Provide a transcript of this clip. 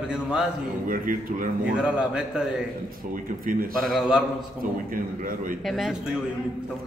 Aprendiendo más y And we are here to learn more llegar a la meta de and so we can finish, para graduarnos como so we can graduate. Amen. este estudio bíblico. Estamos